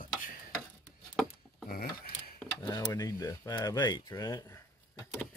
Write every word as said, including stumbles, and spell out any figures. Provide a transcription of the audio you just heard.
All right. Now we need the five eighths, right?